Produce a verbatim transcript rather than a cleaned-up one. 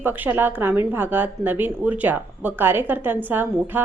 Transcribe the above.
पक्षाला ग्रामीण भागात नवीन ऊर्जा व कार्यकर्त्यांचा मोठा.